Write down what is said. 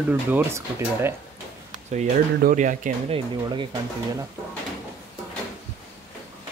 ಎರಡು ಡೋರ್ಸ್ ಕೊಟ್ಟಿದ್ದಾರೆ. ಸೊ ಎರಡು ಡೋರ್ ಯಾಕೆ ಅಂದರೆ ಇಲ್ಲಿ ಒಳಗೆ ಕಾಣ್ತಿದೆಯಲ್ಲ.